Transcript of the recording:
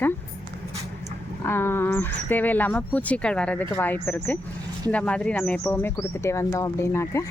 தேவையில்லாமல் பூச்சிகள் வர்றதுக்கு வாய்ப்பு இருக்குது. இந்த மாதிரி நம்ம எப்போவுமே கொடுத்துட்டே வந்தோம் அப்படின்னாக்க.